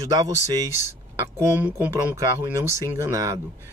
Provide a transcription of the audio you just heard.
Ajudar vocês a como comprar um carro e não ser enganado.